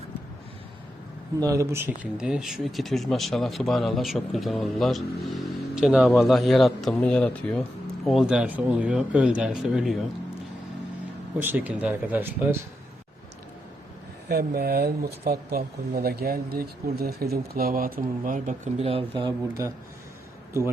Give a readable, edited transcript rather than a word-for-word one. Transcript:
Bunlar da bu şekilde. Şu iki tür maşallah subhanallah çok güzel oldular. Cenab-ı Allah yarattı mı yaratıyor. Ol derse oluyor, öl derse ölüyor. Bu şekilde arkadaşlar. Hemen mutfak balkonuna da geldik. Burada sedum klavatım var. Bakın biraz daha burada duvar.